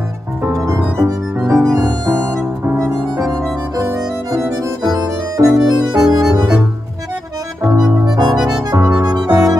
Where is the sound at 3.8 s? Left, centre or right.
Right.